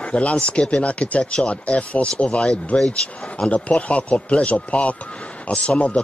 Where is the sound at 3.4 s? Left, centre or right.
Left.